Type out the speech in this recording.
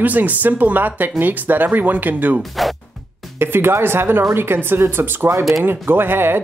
Using simple math techniques that everyone can do. If you guys haven't already considered subscribing, go ahead.